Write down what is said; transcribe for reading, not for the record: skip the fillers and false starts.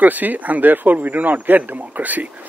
And therefore we do not get democracy.